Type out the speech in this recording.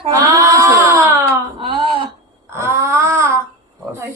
আহ।